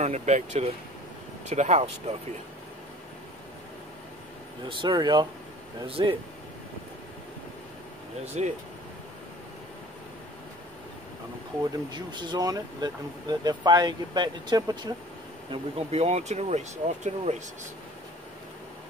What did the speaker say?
Turn it back to the house stuff here. Yes, sir, y'all. That's it. That's it. I'm gonna pour them juices on it. Let that fire get back to temperature, and we're gonna be on to the race, off to the races.